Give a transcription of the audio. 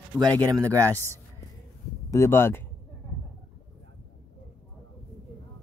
We gotta get him in the grass. Billy Bug.